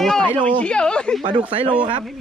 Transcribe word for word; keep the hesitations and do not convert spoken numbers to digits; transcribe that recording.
ไซโล ปลาดุกไซโลครับ